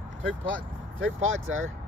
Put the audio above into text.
Two pots there.